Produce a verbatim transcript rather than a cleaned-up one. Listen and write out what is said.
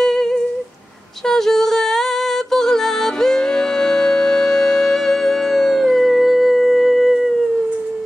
Je jouerai pour la vie.